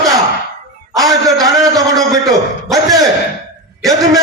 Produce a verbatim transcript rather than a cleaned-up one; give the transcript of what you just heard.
ಆ ಹಣ ತಗೊಂಡೋಗ್ಬಿಟ್ಟು ಮತ್ತೆ ಗೆದ್ದ.